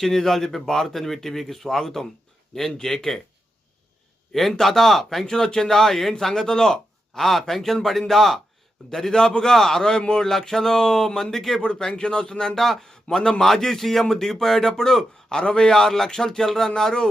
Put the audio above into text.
నిజాలు చెప్పే భారత్ ఎన్వి టీవీకి స్వాగతం. నేను జేకే. ఏం తాత, పెన్షన్ వచ్చిందా? ఏం సంగతులో? పెన్షన్ పడిందా? దరిదాపుగా 63 లక్షల మందికి ఇప్పుడు పెన్షన్ వస్తుందంట. మొన్న మాజీ సీఎం దిగిపోయేటప్పుడు 66 లక్షలు చిల్లర అన్నారు.